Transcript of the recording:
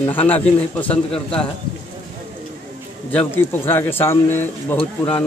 नहाना भी नहीं पसंद करता है, जबकि पोखरा के सामने बहुत पुराना।